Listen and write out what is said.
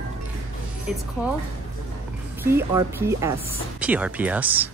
It's called PRPS. PRPS.